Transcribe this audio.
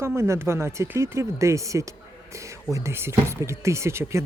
На 12 літрів 10, ой, 10, господі, 1050.